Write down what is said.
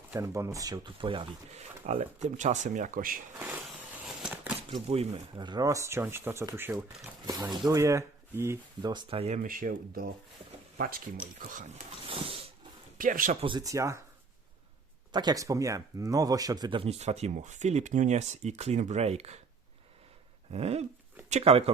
Ten bonus się tu pojawi. Ale tymczasem jakoś spróbujmy rozciąć to, co tu się znajduje, i dostajemy się do paczki, moi kochani. Pierwsza pozycja, tak jak wspomniałem, nowość od wydawnictwa Teamu. Philip Nunez i Clean Break. Ciekawy.